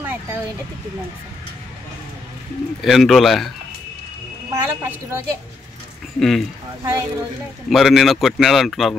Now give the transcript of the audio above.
మా అత్త ఏంటో తిట్టిందంట సార్. ఎన్ని రోజులా? మాల ఫస్ట్ రోజే 15 రోజులు అవుతుంది. మరి నిన్న కొట్టినాడు అంటున్నారు.